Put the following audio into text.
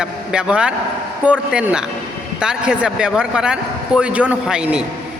ব্যবহার করতেন না, তার খেজাব ব্যবহার করার প্রয়োজন হয়নি।